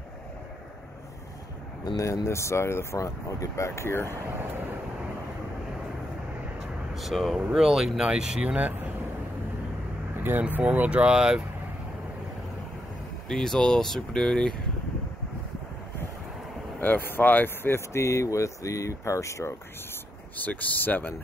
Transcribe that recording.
And then this side of the front, I'll get back here. So really nice unit. Again, four-wheel drive, diesel, Super Duty, F550 with the Power Stroke 6.7.